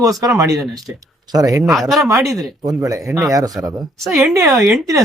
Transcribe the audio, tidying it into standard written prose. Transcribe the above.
ಗೋಸ್ಕರ ಮಾಡಿದ್ದಾನೆ ಅಷ್ಟೇ. ಸರ್, ಹೆಣ್ಣು ಯಾರು? ಆ ತರ ಮಾಡಿದ್ರೆ. ಒಂದ್ ವೇಳೆ ಹೆಣ್ಣು ಯಾರು ಸರ್ ಅದು? ಸರ್, ಹೆಂಡ್ತಿನೇ.